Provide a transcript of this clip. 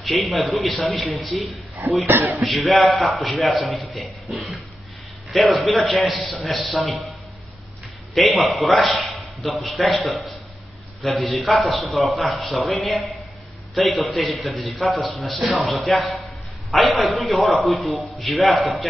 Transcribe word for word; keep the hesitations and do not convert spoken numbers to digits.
Че има и други съмишленици, които живеят както живеят самите те. Те разбират, че не са, не са сами. Те имат кураж да посрещат предизвикателствата в нашето съвремие, тъй като тези предизвикателства не са само за тях, а има и други хора, които живеят като тях.